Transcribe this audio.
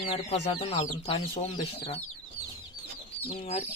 Bunları pazardan aldım. Tanesi 15 lira. Bunlar.